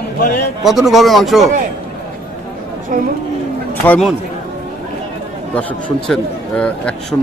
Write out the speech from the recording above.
কতটুকু হবে মাংস? 6 মণ। দর্শক শুনছেন, 100।